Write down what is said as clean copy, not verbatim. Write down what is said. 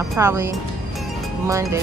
Probably Monday.